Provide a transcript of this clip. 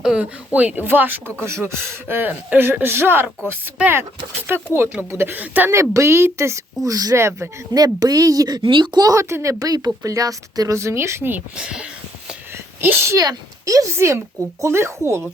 Ой, важко кажу, жарко, спекотно буде. Та не бийтесь уже ви, не бий, нікого ти не бий, попелясто, ти розумієш, ні? І ще, і взимку, коли холодно.